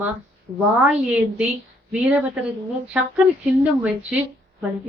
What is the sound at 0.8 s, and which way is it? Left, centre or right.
Bell, centre.